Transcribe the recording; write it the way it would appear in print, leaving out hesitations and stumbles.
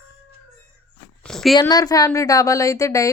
PNR family డాబాలో అయితే daily.